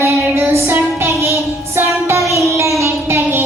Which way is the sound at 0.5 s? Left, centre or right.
Right.